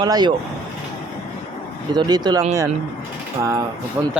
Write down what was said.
Malayo. Dito dito lang yan. Pupunta.